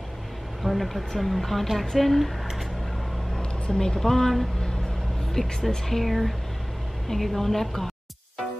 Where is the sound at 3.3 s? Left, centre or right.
Left.